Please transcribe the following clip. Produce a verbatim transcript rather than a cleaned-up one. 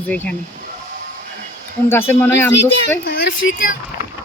এখানে কোন গাছে মনে হয় আম ধরছে। ফ্রিতে।